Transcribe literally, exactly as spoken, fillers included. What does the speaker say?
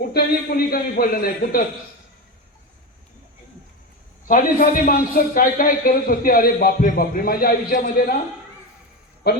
कुठेही कुणी कमी पडलं नाही, कुठंच. साधी साधी माणसं काय काय करत होती. अरे बापरे बापरे, माझ्या आयुष्यामध्ये ना.